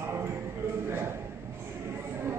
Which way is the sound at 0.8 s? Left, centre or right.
Right.